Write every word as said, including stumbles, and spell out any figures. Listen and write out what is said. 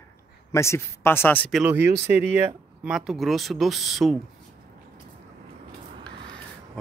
Mas se passasse pelo rio, seria Mato Grosso do Sul.